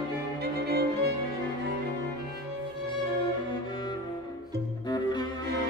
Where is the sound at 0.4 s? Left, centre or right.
Right.